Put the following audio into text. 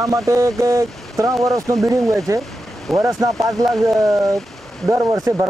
આ માટે કે 3 વર્ષનું બિલિંગ હોય છે, વર્ષના 5 લાખ દર વર્ષે ભરવા.